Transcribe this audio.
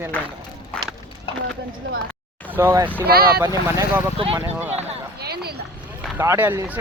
So ಇವಾಗ ಬನ್ನಿ, ಮನೆಗೆ ಹೋಗ್ಬೇಕು. ಮನೆಗೆ ಹೋಗೋಣ. ಗಾಡಿಯಲ್ಲಿ ನಿಲ್ಸಿ.